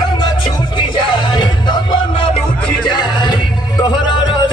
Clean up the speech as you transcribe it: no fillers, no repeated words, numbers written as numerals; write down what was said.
छूट जाए तमन्ना रूठ जाए तोहरा।